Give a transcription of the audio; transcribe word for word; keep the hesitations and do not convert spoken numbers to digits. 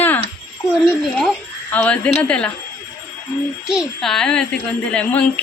कोणी दिलं? आवाज दे ना त्याला. की. काय माहिती कोण दिलाय, मंकी.